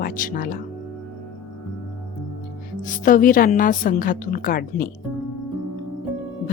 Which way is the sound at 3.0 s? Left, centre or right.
Centre.